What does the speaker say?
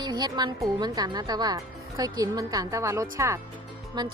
เห็ดมันปูเหมือนกั๋นนะ แต่ว่าเคยกิ๋นเหมือนกั๋น แต่ว่ารสชาติมัน